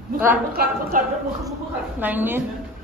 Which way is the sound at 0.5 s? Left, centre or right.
Right.